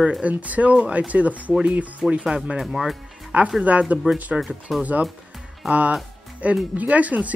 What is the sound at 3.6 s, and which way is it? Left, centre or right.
Speech, right.